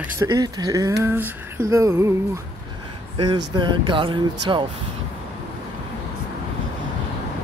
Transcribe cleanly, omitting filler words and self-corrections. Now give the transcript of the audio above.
Next to it is, hello, is the garden itself.